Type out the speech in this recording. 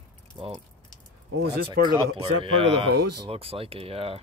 Well, oh, is this part of the, is that part of the hose? It looks like it, yeah.